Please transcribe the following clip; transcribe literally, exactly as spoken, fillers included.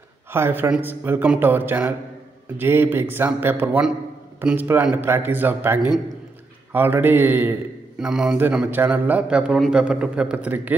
Hi friends, welcome to our channel. J I P exam paper one, principle and practice of banking. Already நம்ம வந்து நம்ம சேனலில் paper one, paper two, paper த்ரீக்கு.